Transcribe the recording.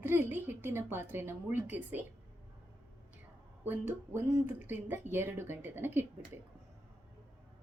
ಅದರಲ್ಲಿ ಹಿಟ್ಟಿನ ಪಾತ್ರೆಯನ್ನು ಮುಳುಗಿಸಿ 1ರಿಂದ 2 ಗಂಟೆ ತನಕ ಇಟ್ಬಿಡಬೇಕು.